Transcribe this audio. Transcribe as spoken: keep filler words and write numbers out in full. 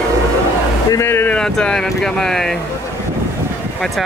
We made it in on time, and we got my my towel.